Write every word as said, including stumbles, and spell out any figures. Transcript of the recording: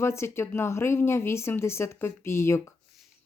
двадцять одна гривня вісімдесят копійок.